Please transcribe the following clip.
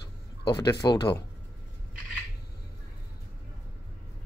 Of the photo.